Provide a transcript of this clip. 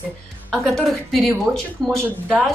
о которых переводчик может даже